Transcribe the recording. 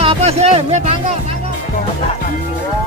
Apa sih? Ini tangga, tangga.